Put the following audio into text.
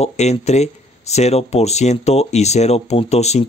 Entre 0% y 0.5.